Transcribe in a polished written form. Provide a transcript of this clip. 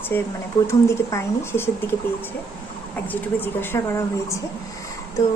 মানে প্রথম দিকে পায়নি, শেষের দিকে পেয়েছে, এক যেটুকু জিজ্ঞাসা করা হয়েছে। তো।